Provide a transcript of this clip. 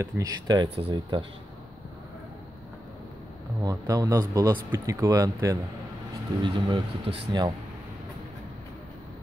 Это не считается за этаж. Вот, там у нас была спутниковая антенна. Что, видимо, ее кто-то снял.